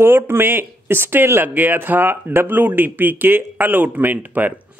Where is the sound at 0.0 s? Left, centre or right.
Right.